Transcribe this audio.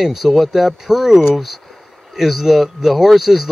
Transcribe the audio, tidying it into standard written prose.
So what that proves is the horses,